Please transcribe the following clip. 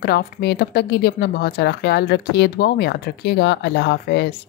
Craft में। तब तक के लिए अपना बहुत सारा ख्याल रखिए, दुआओं में याद रखिएगा। अल्लाह हाफ़िज़।